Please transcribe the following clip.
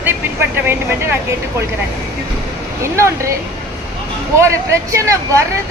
பின்பற்ற வேண்டும் என்று நான் கேட்டுக்கொள்கிறேன். இன்னொன்று, ஒரு பிரச்சனை வர்றது.